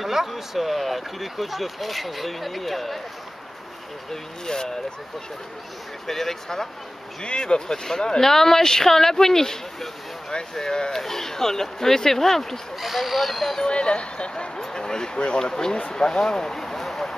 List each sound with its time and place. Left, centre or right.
0.0 s speech: centre
4.1 s speech: centre
6.0 s speech: centre
7.2 s speech: left
8.2 s speech: centre
10.9 s speech: centre
12.8 s speech: centre
13.7 s speech: left
14.6 s speech: left; by 17.0 s centre